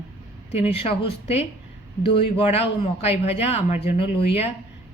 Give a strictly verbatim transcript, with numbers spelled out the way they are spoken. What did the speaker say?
তিনি স্বহস্তে দই বড়া ও মকাই ভাজা আমার জন্য লইয়া।